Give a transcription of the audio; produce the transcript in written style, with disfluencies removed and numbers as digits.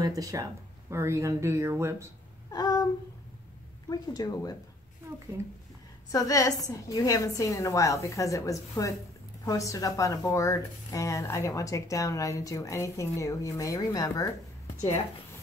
At the shop, or are you going to do your whips? We could do a whip. Okay. So this you haven't seen in a while because it was posted up on a board and I didn't want to take it down and I didn't do anything new. You may remember Jack.